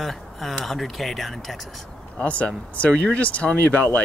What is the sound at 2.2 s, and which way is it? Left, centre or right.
Speech, left.